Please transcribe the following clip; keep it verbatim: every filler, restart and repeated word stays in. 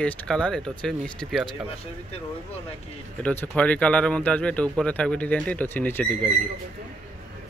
Paste colour, এটা হচ্ছে মিষ্টি পেঁয়াজ কালার, এটা হচ্ছে খয়েরি কালারের মধ্যে আসবে। এটা উপরে থাকবে ডিজাইনটা, এটা হচ্ছে নিচের দিকে আসবে।